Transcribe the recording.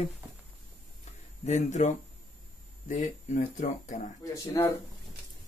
Dentro de nuestro canasto. Voy a llenar.